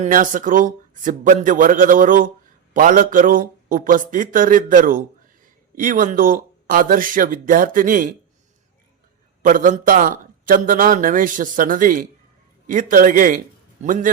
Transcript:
ಉಪನ್ಯಾಸಕರು, ಸಿಬ್ಬಂದಿ ವರ್ಗದವರು, ಪಾಲಕರು ಉಪಸ್ಥಿತರಿದ್ದರು. ಈ ಒಂದು ಆದರ್ಶ ವಿದ್ಯಾರ್ಥಿನಿ ಪಡೆದಂಥ ಚಂದನಾ ನವೇಶ್ ಸನದಿ ಈತಳಿಗೆ ಮುಂದಿನ.